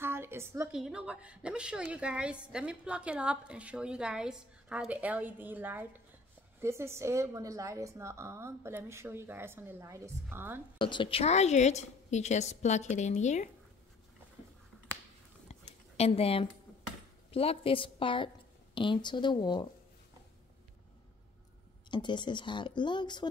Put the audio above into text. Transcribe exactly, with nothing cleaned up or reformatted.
How it's looking. You know what? Let me show you guys. Let me plug it up and show you guys how the L E D light. This is it when the light is not on, but let me show you guys when the light is on. So to charge it, you just plug it in here and then plug this part into the wall. And this is how it looks.